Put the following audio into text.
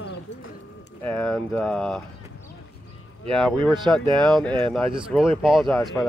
And yeah, we were shut down, and I just really apologize for